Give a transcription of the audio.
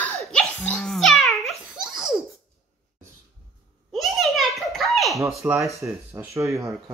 Your seat, sir! Your seat! No, I can cut it. Not slices. I'll show you how to cut.